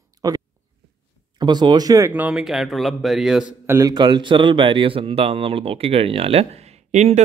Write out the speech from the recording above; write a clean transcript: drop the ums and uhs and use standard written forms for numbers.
Okay, അപ്പോൾ socio economic ആയിട്ടുള്ള barriers അല്ലെങ്കിൽ കൾച്ചറൽ ബാരിയേഴ്സ് എന്താണെന്ന് നമ്മൾ നോക്കിക്കഴിഞ്ഞാൽ.